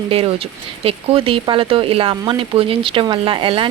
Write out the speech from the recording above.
ఉండే రోజు. ఎక్కువ దీపాలతో ఇలా అమ్మని పూజించడం వల్ల ఎలాంటి